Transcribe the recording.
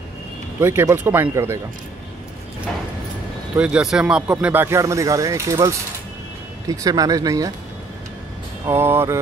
तो ये केबल्स को बाइंड कर देगा। तो ये जैसे हम आपको अपने बैकयार्ड में दिखा रहे हैं, ये केबल्स ठीक से मैनेज नहीं है और।